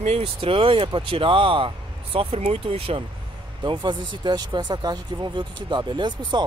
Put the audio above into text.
Meio estranha para tirar, sofre muito o enxame. Então vou fazer esse teste com essa caixa aqui, vamos ver o que que dá, beleza, pessoal?